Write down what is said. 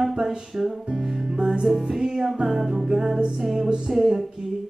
Paixão, mas é fria a madrugada sem você aqui.